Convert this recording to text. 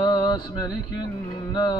ملك الناس.